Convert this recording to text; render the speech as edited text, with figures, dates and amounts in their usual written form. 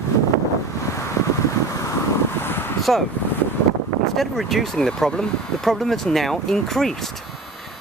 So, instead of reducing the problem, the problem has now increased.